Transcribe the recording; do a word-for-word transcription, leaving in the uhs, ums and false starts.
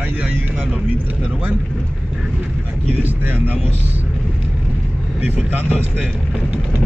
Hay ahí unas lomitas, pero bueno, aquí este andamos disfrutando este.